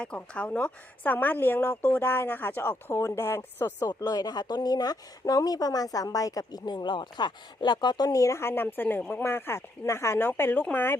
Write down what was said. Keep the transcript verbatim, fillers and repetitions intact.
ของเขาเนาะสามารถเลี้ยงนอกตู้ได้นะคะ จะออกโทนแดงสดๆเลยนะคะ ต้นนี้นะ น้องมีประมาณ สาม ใบกับอีก หนึ่ง หลอดค่ะ แล้วก็ต้นนี้นะคะนำเสนอมากๆค่ะนะคะ น้องเป็นลูกไม้